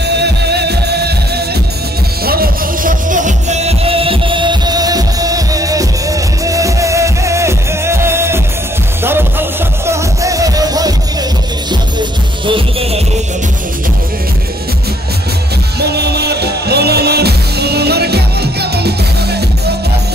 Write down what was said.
ধরো ভালো শক্ত হাতে, ধরো ভালো শক্ত হাতে, ভয় মন আমার, মন আমার, মন আমার কেমন কেমন করে।